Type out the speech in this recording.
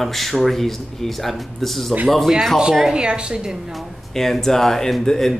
I'm sure this is a lovely couple. I'm sure he actually didn't know. And